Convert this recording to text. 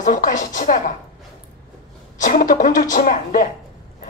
그래서 후카시 치다가 지금부터 공중 치면 안 돼.